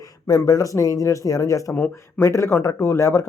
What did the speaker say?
మేము బిల్డర్స్ని, ఇంజనీర్స్ని అరేంజ్ చేస్తాము. Material contract, labour.